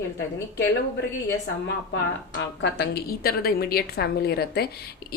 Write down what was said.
ಹೇಳ್ತಾ ಇದ್ದೀನಿ. ಕೆಲವೊಬ್ಬರಿಗೆ ಎಸ್, ಅಮ್ಮ, ಅಪ್ಪ, ಅಕ್ಕ, ತಂಗಿ ಈ ಥರದ ಇಮಿಡಿಯೇಟ್ ಫ್ಯಾಮಿಲಿ ಇರುತ್ತೆ.